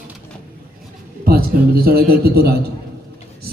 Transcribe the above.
5 खेळाडूंमध्ये चढाई करतो तो राज.